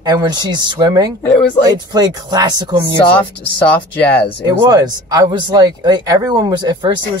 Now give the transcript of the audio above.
And when she's swimming, it was like it played classical music. Soft, soft jazz. It was. I was like everyone was, at first it was